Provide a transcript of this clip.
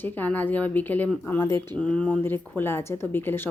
কারণ আজকে আবার বিকেলে আমাদের মন্দিরে খোলা আছে, তো বিকেলে সব।